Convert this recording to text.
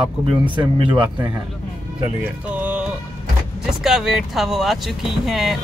आपको भी उनसे मिलवाते हैं। चलिए। तो जिसका वेट था वो आ चुकी हैं।